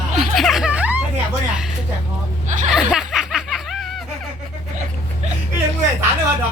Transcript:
ไม่แถมปะเนี่ยจะแจกพอ ก็ยังเมื่อยถามเลยว่าดอก